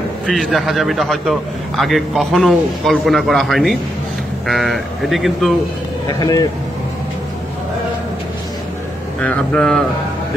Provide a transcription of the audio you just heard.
Fish দেখা যাবে, এটা হয়তো আগে কখনো কল্পনা করা হয়নি। এটি কিন্তু এখানে আপনারা।